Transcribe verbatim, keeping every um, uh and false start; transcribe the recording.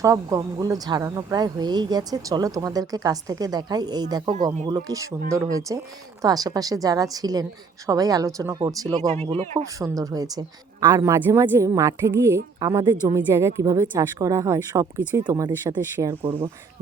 সব গমগুলো ঝাড়ানো প্রায় হয়েই গেছে। চলো তোমাদেরকে কাছ থেকে দেখাই। এই দেখো গমগুলো কি সুন্দর হয়েছে। তো আশেপাশে যারা ছিলেন সবাই আলোচনা করছিল গমগুলো খুব সুন্দর হয়েছে। আর মাঝে মাঝে মাঠে গিয়ে আমাদের জমি জায়গা কিভাবে চাষ করা হয় সব কিছুই তোমাদের সাথে শেয়ার করব।